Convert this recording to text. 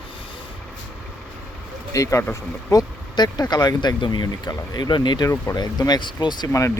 এই কালারটা সুন্দর। প্রত্যেকটা কালার কিন্তু একদম ইউনিক কালার। এগুলো নেটের উপরে একদম এক্সক্লুসিভ মানে।